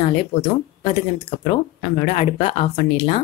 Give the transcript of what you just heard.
போதும். வதங்கினதுக்கப்புறம் நம்மளோட அடுப்பை ஆஃப் பண்ணிடலாம்.